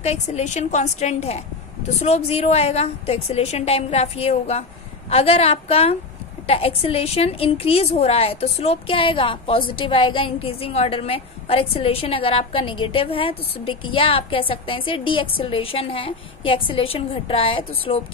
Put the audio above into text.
Acceleration constant है तो slope zero आएगा, तो acceleration time graph ये होगा। अगर आपका एक्सेलरेशन इंक्रीज हो रहा है तो स्लोप क्या आएगा, पॉजिटिव आएगा इंक्रीजिंग ऑर्डर में। और एक्सेलरेशन अगर आपका नेगेटिव है तो या आप कह सकते हैं इसे डी एक्सेलरेशन है या एक्सेलरेशन घट रहा है तो स्लोप।